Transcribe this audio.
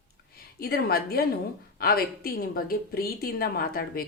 ಇದರ ಮಧ್ಯನೂ ಆ ವ್ಯಕ್ತಿ ನಿಮ್ಮ ಬಗ್ಗೆ ಪ್ರೀತಿಯಿಂದ ಮಾತಾಡಬೇಕು.